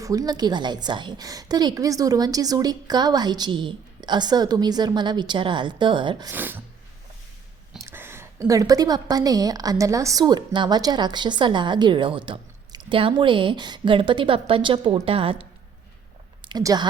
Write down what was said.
फूल नक्की घालायचं आहे. तर 21 दुर्वांची जोडी का व्हायची असं तुम्ही जर मला विचाराल तर गणपती बाप्पाने अनलासूर नावाच्या राक्षसाला गिळलं होतं. त्यामुळे गणपती बाप्पांच्या पोटात जहाज.